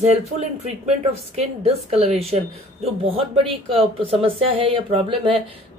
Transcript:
Helpful in treatment of skin discoloration, जो बहुत बड़ी समस्या है या प्रॉब्लम है।